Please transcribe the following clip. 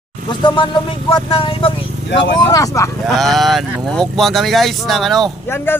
Gusto man lumigwat ng ibang oras ba? Yan, mumukbang kami guys ng ano. Yan guys.